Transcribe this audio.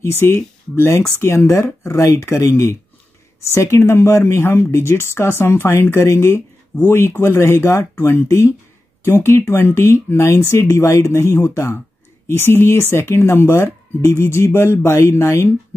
इसे ब्लैंक्स के अंदर राइट करेंगे। सेकंड नंबर में हम डिजिट्स का सम फाइंड करेंगे, वो इक्वल रहेगा 20, क्योंकि 20 9 से डिवाइड नहीं होता, इसीलिए second number divisible by 9।